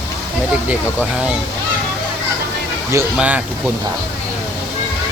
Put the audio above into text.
แม่เด็กๆเขาก็ให้ เยอะมากทุกคนค่ะ